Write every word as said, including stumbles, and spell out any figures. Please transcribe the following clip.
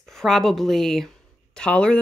Probably taller than